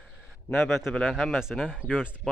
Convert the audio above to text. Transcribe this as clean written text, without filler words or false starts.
Navbati bilan hammasini ko'rsatib.